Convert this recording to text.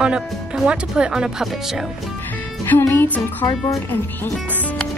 I want to put on a puppet show. I'll need some cardboard and paints.